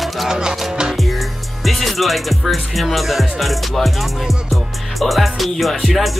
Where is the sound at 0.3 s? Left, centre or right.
Centre.